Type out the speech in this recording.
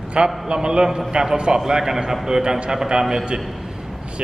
ครับ เรามาเริ่มการทดสอบแรกกันนะครับ โดยการใช้ปากกาเมจิก